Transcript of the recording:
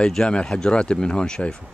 هاي جامع الحج راتب من هون شايفه.